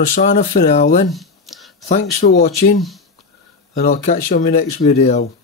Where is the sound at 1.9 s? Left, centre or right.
Centre.